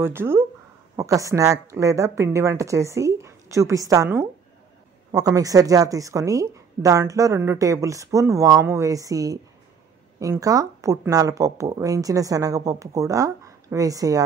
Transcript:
రోజు ఒక స్నాక్ లేదా పిండి వంట చేసి చూపిస్తాను. ఒక మిక్సర్ జార్ తీసుకొని దాంట్లో 2 టేబుల్ స్పూన్ వాము వేసి ఇంకా పుట్నాల పప్పు, వేయించిన శనగపప్పు కూడా వేసేయాలి.